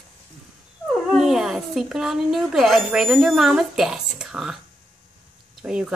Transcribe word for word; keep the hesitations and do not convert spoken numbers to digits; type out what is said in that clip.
Yeah, sleeping on a new bed right under Mama's desk, huh? That's where you go.